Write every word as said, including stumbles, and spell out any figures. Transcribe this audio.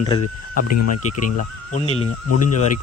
பண்ணுறது அப்படிங்கிற மாதிரி கேட்குறீங்களா? ஒன்றும் இல்லைங்க, முடிஞ்ச வரைக்கும்.